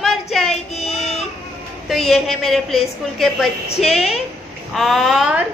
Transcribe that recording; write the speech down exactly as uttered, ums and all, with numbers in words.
मर जाएगी। तो ये है मेरे प्ले स्कूल के बच्चे और।